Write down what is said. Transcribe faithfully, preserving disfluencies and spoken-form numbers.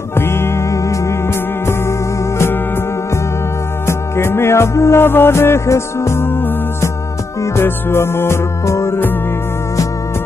Vi que me hablaba de Jesús y de su amor por mí.